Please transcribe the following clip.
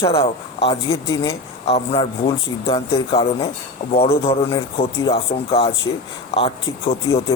এছাড়াও আজকের দিনে আপনার ভুল সিদ্ধান্তের কারণে বড় ধরনের ক্ষতির আশঙ্কা আছে, আর্থিক ক্ষতি হতে।